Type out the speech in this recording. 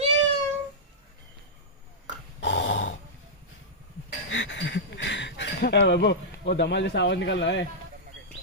बाबू, वो धमाल जैसा आवाज निकल रहा है।